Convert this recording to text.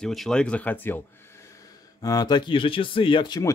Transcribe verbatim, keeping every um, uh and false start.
И вот человек захотел а, такие же часы. Я к чему?